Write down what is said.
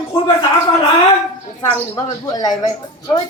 คุยภาษาฝรั่ง ฟังอยู่ว่ามันพูดอะไรไหมเขาไม่